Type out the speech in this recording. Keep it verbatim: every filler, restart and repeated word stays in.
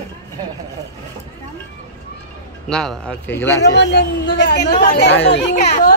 Nada, ok, gracias. No, no, no, no, no, Gracias.